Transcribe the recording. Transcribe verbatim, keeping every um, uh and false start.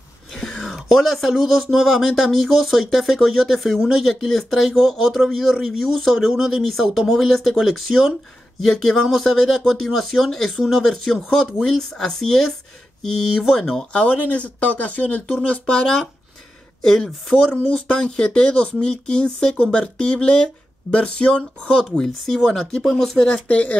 Hola, saludos nuevamente amigos, soy T F Coyote F uno y aquí les traigo otro video review sobre uno de mis automóviles de colección. Y el que vamos a ver a continuación es una versión Hot Wheels, así es. Y bueno, ahora en esta ocasión el turno es para el Ford Mustang G T dos mil quince convertible versión Hot Wheels. Y bueno, aquí podemos ver a este